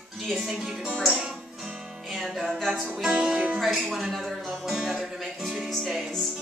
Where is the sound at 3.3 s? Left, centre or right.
Right.